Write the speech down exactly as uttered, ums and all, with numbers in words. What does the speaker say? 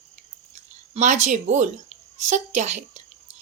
माझे बोल सत्य आहेत.